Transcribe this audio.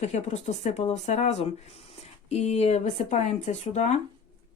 Я просто сипала все разом. І висипаємо це сюди.